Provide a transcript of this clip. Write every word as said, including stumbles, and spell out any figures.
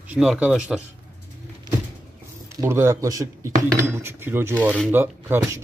Şimdi arkadaşlar, burada yaklaşık iki iki buçuk kilo civarında karışık.